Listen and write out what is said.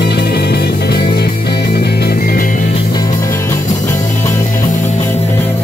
(no speech)